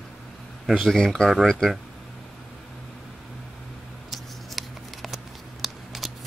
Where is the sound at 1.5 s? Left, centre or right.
Centre.